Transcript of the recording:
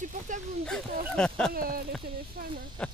Portable, vous me dites, hein, je prends le téléphone.